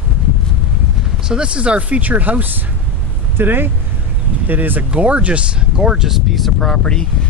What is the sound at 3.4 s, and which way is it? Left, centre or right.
Speech, right.